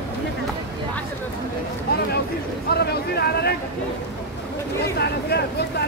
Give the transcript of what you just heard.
قرب يا وزير، قرب يا وزير على رجلك. بص على زياد، بص على.